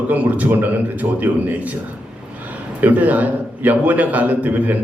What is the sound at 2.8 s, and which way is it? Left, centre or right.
A man's voice, right.